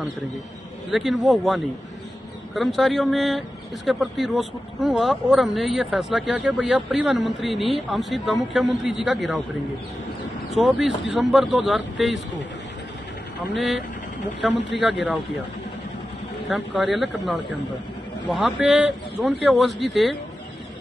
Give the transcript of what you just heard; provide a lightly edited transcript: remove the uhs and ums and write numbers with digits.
करेंगे, लेकिन वो हुआ नहीं। कर्मचारियों में इसके प्रति रोष उत्पन्न हुआ और हमने ये फैसला किया कि भैया परिवहन मंत्री नहीं, हम सीधा मुख्यमंत्री जी का घेराव करेंगे। 24 दिसंबर 2023 को हमने मुख्यमंत्री का घेराव किया कैंप कार्यालय करनाल के अंदर। वहाँ पे जो उनके OSD थे।